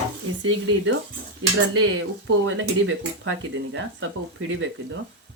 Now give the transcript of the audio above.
ಈ ಸೀಗಡಿ ಇದು ಇದರಲ್ಲಿ ಉಪ್ಪು ಎಲ್ಲ ಹಿಡಿಬೇಕು. ಉಪ್ಪು ಹಾಕಿದ್ದೀನಿ ಈಗ, ಸ್ವಲ್ಪ ಉಪ್ಪು ಹಿಡಿಬೇಕು ಇದು.